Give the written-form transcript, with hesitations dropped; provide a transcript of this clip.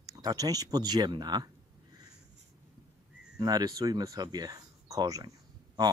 Ta część podziemna, narysujmy sobie korzeń. O,